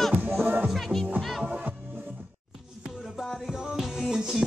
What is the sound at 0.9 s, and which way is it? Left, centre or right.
Music, centre.